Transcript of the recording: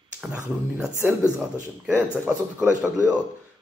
אנחנו ננצל בעזרת השם, כן? צריך לעשות את כל ההשתדלויות.